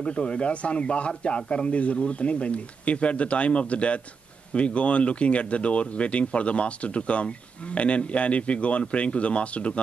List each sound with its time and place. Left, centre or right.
0.0 s speech: left